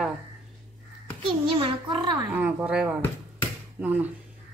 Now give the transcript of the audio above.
ഇനി വേണം, കുറവാണ്. ആ, കുറേ വേണം. എന്നാ.